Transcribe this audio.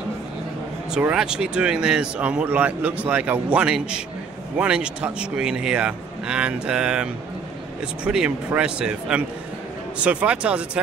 So we're actually doing this on what looks like a one inch touchscreen here, and it's pretty impressive. So 5 Tiles.